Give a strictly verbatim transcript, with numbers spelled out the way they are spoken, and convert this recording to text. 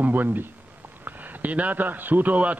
Bondi inata suuto wato.